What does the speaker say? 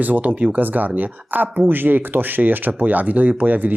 Złotą piłkę zgarnie, a później ktoś się jeszcze pojawi. No i pojawili